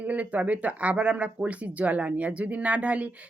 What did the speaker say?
গেলে তবে তো আবার আমরা কলসির জল আনি, আর যদি না ঢালি।